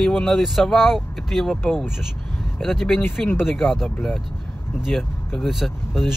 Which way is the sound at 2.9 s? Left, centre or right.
Left.